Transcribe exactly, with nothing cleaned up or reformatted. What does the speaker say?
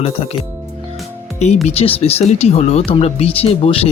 বলে থাকে। এই বিচের স্পেশালিটি হলো, তোমরা বিচে বসে।